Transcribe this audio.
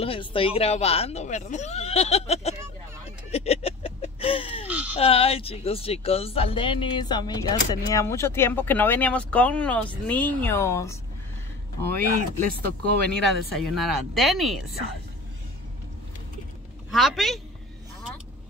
Los estoy grabando, ¿verdad? Ay, chicos, chicos, al Denis, amigas, tenía mucho tiempo que no veníamos con los niños. Hoy les tocó venir a desayunar a Denis. ¿Happy?